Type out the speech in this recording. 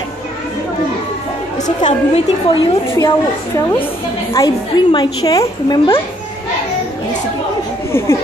It's okay, I'll be waiting for you 3 hours. 3 hours. I bring my chair, remember?